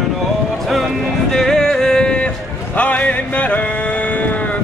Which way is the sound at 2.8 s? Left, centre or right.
Left.